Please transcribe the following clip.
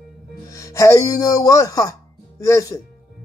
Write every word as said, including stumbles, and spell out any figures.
Hey, you know what? Huh. Listen.